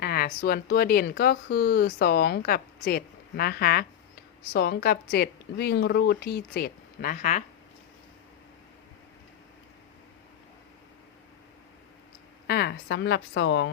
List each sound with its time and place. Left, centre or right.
0.0 s speech: left
12.5 s speech: left